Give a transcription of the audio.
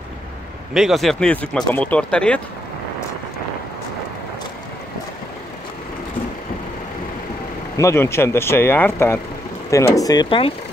Még azért nézzük meg a motorterét. Nagyon csendesen jár, tehát tényleg szépen.